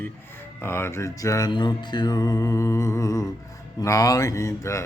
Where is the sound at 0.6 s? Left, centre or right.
Left.